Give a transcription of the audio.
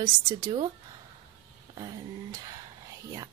To do, and yeah.